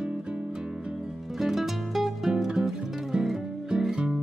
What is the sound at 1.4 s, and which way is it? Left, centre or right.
Music, centre.